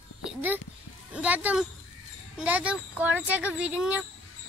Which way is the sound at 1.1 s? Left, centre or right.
Centre.